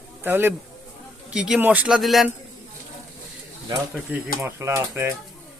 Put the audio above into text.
তাহলে কি কি মশলা দিলেন? দেখো তো কি কি মশলা আছে।